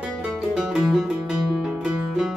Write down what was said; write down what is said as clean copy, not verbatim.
(no speech)